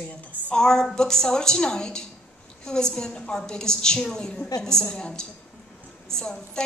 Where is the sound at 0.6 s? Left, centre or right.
Centre.